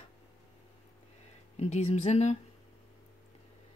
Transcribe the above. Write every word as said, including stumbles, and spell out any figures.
In diesem Sinne.